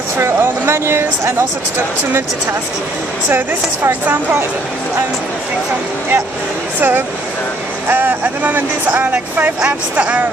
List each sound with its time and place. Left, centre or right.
0.4 s speech: right
4.1 s speech: right
6.8 s speech: right